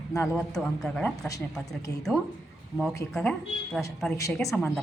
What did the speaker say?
40 ಅಂಕಗಳ ಪ್ರಶ್ನೆ ಪತ್ರಿಕೆ ಇದು ಮೌಖಿಕ ಪರೀಕ್ಷೆಗೆ ಸಂಬಂಧ.